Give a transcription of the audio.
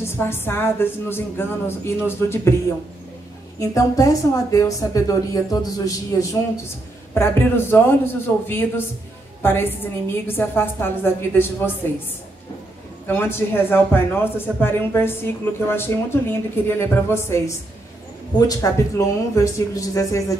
Disfarçadas, nos enganam e nos ludibriam. Então peçam a Deus sabedoria todos os dias juntos, para abrir os olhos e os ouvidos para esses inimigos e afastá-los da vida de vocês. Então, antes de rezar o Pai Nosso, eu separei um versículo que eu achei muito lindo e queria ler para vocês. Ruth, capítulo 1, versículos 16 a